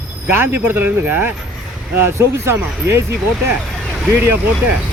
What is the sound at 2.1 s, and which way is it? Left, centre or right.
Speech, right.